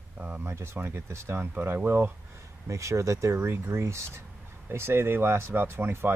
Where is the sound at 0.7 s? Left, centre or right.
Right.